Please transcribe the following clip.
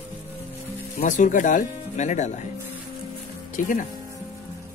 मसूर का दाल मैंने डाला है, ठीक है ना।